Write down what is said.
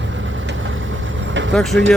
Так що є.